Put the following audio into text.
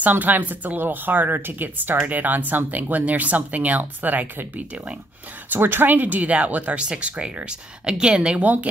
Sometimes it's a little harder to get started on something when there's something else that I could be doing. So we're trying to do that with our sixth graders. Again, they won't get